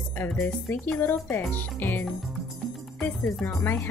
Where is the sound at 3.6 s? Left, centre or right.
Left.